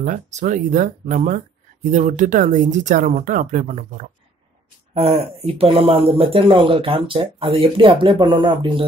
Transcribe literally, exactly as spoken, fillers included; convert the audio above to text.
So இதை நம்ம இதை விட்டுட்டு அந்த இஞ்சி சாறை மட்டும் அப்ளை பண்ண போகிறோம். இப்போ நம்ம அந்த மெத்தட் நான் உங்களுக்கு காமிச்சேன், அதை எப்படி அப்ளை பண்ணணும் அப்படின்றத.